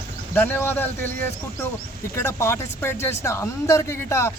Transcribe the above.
ధన్యవాదాలు తెలియజేసుకుంటూ ఇక్కడ పార్టిసిపేట్ చేసిన అందరికీ గిట.